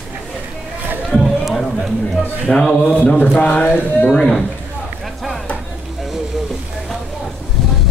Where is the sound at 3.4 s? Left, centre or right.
Left.